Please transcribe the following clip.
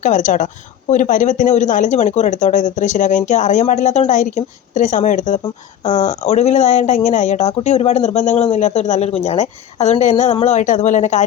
വരച്ചോട്ടോ. ഒരു പരുവത്തിന് ഒരു 4-5 മണിക്കൂർ എടുത്തോട്ടോ ഇത് ഇത്രയും ശരിയാക്കാൻ. എനിക്ക് അറിയാൻ പാടില്ലാത്തതുകൊണ്ടായിരിക്കും ഇത്രയും സമയം എടുത്തത്. അപ്പം ഒടുവിലതായതുകൊണ്ട് ഇങ്ങനെ ആയി കേട്ടോ. ആ കുട്ടി ഒരുപാട് നിർബന്ധങ്ങളൊന്നും ഇല്ലാത്ത ഒരു നല്ലൊരു കുഞ്ഞാണേ. അതുകൊണ്ട് തന്നെ നമ്മളുമായിട്ട് അതുപോലെ തന്നെ.